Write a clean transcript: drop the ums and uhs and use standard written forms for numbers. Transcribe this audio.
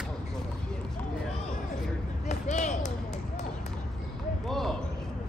Good ball. Ball.